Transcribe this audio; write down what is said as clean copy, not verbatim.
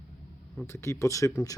Ось такий подшипничок.